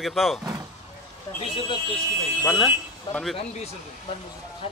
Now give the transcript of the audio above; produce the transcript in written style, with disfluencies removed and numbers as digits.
कितना हो? 20 रुपये चुस्की भाई। बन 20 रुपये।